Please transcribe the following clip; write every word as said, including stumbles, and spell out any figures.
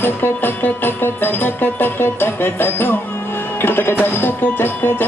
తక తక తక తక తక తక తక. కిటక చక చక.